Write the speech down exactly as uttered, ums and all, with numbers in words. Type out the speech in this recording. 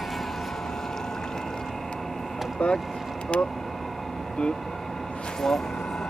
Impact, un, deux, trois.